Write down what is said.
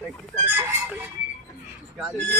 गाली।